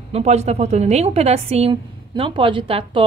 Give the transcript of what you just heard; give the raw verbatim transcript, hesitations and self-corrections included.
Não pode estar faltando nenhum pedacinho, não pode estar torta.